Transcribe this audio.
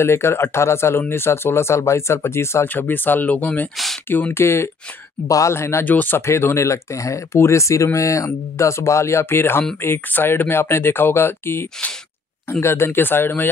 लेकर 18 साल, 19 साल, 16 साल, 22 साल, 25 साल, 26 साल लोगों में कि उनके बाल है ना जो सफ़ेद होने लगते हैं, पूरे सिर में 10 बाल, या फिर हम एक साइड में आपने देखा होगा कि गर्दन के साइड में।